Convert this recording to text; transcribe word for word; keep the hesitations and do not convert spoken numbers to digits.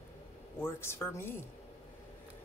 Works for me.